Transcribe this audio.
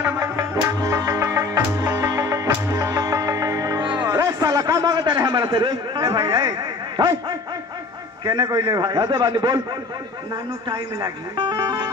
रे साला का मांगता रे हमारा से रे? ए भाई ए है केने गइले भाई? अरे बानी बोल। नानू टाइम लागी।